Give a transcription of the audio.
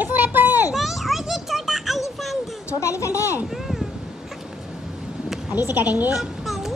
A for apple. नहीं, और ये छोटा एलिफेंट है। छोटा एलिफेंट है। अली से क्या कहेंगे?